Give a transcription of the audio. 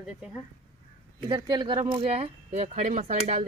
देते हैं। इधर तेल गर्म हो गया है तो यह खड़े मसाले डाल।